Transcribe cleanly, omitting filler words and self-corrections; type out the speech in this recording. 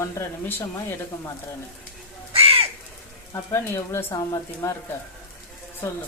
1.5 நிமிஷமாக எடுக்க மாட்டேற நீ. அப்போ நீ எவ்வளோ சாமர்த்தியமாக இருக்க சொல்லு.